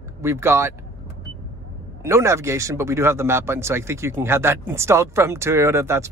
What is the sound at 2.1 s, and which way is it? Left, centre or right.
Speech, centre.